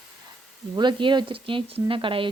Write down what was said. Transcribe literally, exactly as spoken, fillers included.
இவ்வளோ கீரை வச்சுருக்கேன், சின்ன கடாயை.